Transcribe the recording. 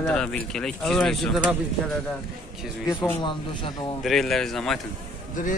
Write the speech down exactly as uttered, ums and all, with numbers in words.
Drabilkalar ikki yuz ming so'm. Drabilkalardan. ikki yuz ming so'm. Betonlarni to'shadi. Drellaringizni ham ayting.